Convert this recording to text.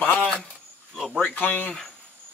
Behind, a little brake clean.